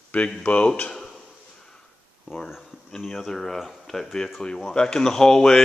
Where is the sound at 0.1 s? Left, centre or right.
Left.